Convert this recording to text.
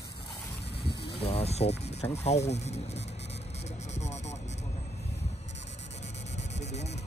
Giờ sộp trắng phau.